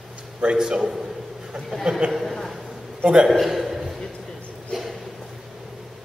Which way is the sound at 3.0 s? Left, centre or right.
Right.